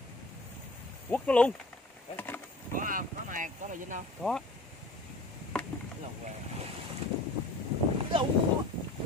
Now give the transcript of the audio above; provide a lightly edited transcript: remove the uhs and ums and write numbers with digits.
Quất nó luôn. Có không? Có mày dính không? Có.